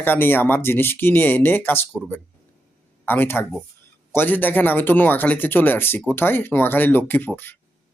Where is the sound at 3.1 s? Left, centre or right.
Left.